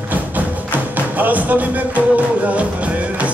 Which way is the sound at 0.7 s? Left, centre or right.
Right.